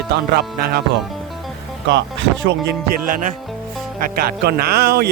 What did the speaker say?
ต้อนรับนะครับผม ก็ช่วงเย็นๆแล้วนะ อากาศก็หนาว